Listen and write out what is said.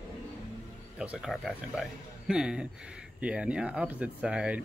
That was a car passing by. Yeah, and the opposite side,